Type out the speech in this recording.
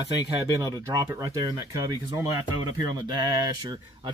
I think had been able to drop it right there in that cubby, because normally I throw it up here on the dash, or I